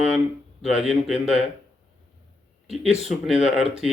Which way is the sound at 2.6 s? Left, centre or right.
Centre.